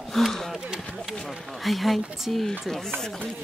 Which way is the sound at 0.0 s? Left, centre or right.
Centre.